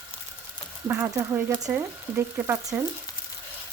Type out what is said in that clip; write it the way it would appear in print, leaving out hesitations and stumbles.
ভাজা হয়ে গেছে, দেখতে পাচ্ছেন।